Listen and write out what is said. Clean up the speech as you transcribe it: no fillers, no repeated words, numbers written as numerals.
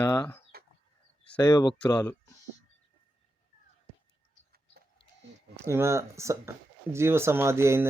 శైవ భక్తురాలు. ఈమె జీవ సమాధి అయింది.